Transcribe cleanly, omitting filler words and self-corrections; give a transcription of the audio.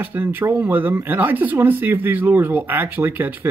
And trolling with them, and I just want to see if these lures will actually catch fish.